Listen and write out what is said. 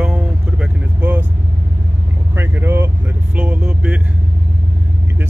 On, put it back in this bus. I'm gonna crank it up, let it flow a little bit. Get this